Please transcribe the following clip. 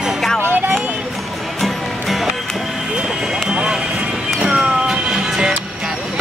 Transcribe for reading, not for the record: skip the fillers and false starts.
Cao. Đi.